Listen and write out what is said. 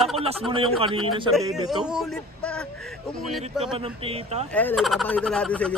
Ako last mo na yung kanina sa bebe to. Umulit pa. Umulit pa. Ka pa ng pita. Eh, ipapakita natin sa inyo.